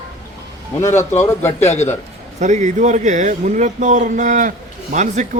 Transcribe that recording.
ಮುನಿರತ್ನ ಅವರು ಗಟ್ಟಿಯಾಗಿದ್ದಾರೆ. ಸರ್, ಈಗ ಇದುವರೆಗೆ ಮುನಿರತ್ನ ಅವರನ್ನ ಮಾನಸಿಕ.